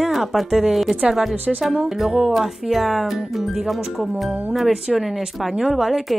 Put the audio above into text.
Aparte de echar Barrio Sésamo, luego hacía, digamos, como una versión en español, ¿vale? Que